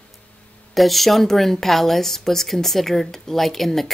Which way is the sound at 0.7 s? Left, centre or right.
Centre.